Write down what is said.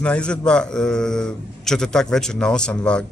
Izvedba, četvrtak večer na 8-2.